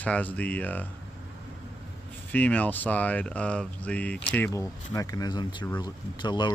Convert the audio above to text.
Has the female side of the cable mechanism to lower.